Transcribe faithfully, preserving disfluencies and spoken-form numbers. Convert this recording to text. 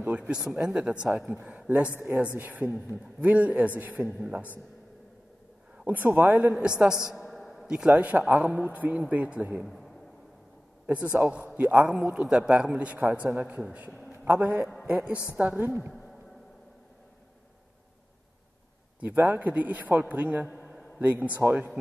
Durch bis zum Ende der Zeiten lässt er sich finden, will er sich finden lassen. Und zuweilen ist das die gleiche Armut wie in Bethlehem. Es ist auch die Armut und Erbärmlichkeit seiner Kirche. Aber er, er ist darin. Die Werke, die ich vollbringe, legen Zeugnis.